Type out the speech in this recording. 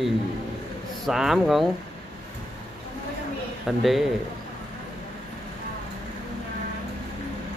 3ของ ซันเดย์